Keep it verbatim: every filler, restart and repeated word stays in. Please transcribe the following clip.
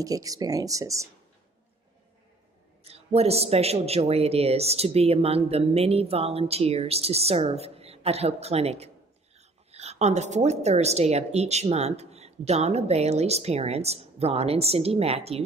Experiences. What a special joy it is to be among the many volunteers to serve at Hope Clinic. On the fourth Thursday of each month, Donna Bailey's parents, Ron and Cindy Matthews,